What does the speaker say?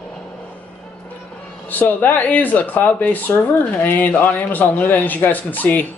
So that is a cloud-based server, and on Amazon Luna, as you guys can see,